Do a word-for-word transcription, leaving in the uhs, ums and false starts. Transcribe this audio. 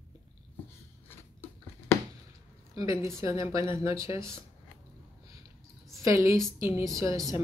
Bendiciones, buenas noches. Feliz inicio de semana.